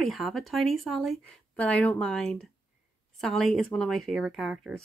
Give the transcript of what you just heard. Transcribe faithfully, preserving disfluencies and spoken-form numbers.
Already have a tiny Sally, but I don't mind. Sally is one of my favourite characters.